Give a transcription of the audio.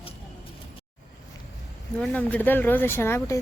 ನೋಡಿ, ನಮ್ಮ ಗಿಡದಲ್ಲಿ ರೋಸ್ ಎಷ್ಟು ಚೆನ್ನಾಗ್ಬಿಟ್ಟೈತೆ.